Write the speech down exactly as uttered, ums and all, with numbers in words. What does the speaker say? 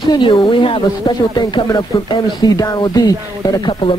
Continue. We have a special thing coming up from M C Donald D in a couple of